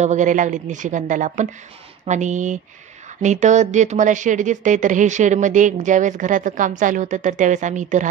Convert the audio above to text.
वगैरे लागलीत निशिगंधाला पण. आणि आणि इथं जे तुम्हाला शेड दिसतंय तर हे शेडमध्ये ज्यावेळेस घराचं काम चालू होतं तर त्यावेळेस आम्ही इथं राहत.